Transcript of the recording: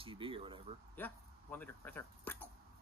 TB or whatever. Yeah, 1 liter right there.